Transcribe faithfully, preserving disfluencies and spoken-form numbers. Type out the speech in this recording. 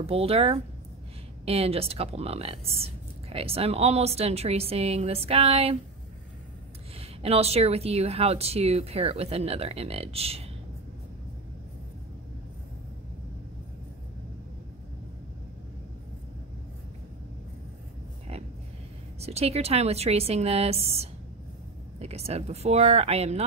Boulder in just a couple moments. Okay, so I'm almost done tracing this guy, and I'll share with you how to pair it with another image. Okay, so take your time with tracing this. Like I said before, I am not